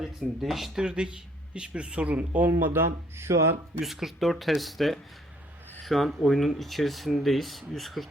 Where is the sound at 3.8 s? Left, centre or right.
Centre.